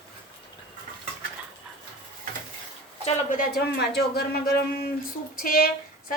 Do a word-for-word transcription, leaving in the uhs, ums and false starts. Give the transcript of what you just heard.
ચલો બધા જમવા. જો ગરમા ગરમ સૂપ છે.